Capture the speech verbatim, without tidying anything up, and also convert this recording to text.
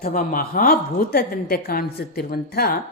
ಅಥವಾ ಮಹಾಭೂತದಂತೆ ಕಾಣಿಸುತ್ತಿರುವಂಥ.